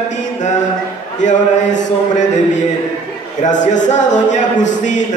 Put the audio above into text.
Y ahora es hombre de bien, gracias a doña Justina.